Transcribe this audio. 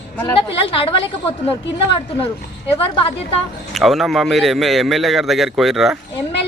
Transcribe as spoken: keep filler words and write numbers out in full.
చిన్న పిల్లలు నడవలేకపోతున్నారు, కింద పడుతున్నారు. ఎవరు బాధ్యత? అవునమ్మా, మీరు ఎమ్మె ఎమ్మెల్యే గారి దగ్గరికి పోయిర్రా? ఎమ్మెల్యే.